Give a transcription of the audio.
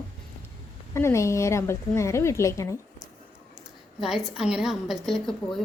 അങ്ങനെ നേരെ അമ്പലത്തിൽ നിന്ന് നേരെ വീട്ടിലേക്കാണ്. ഗായ്സ്, അങ്ങനെ അമ്പലത്തിലൊക്കെ പോയി.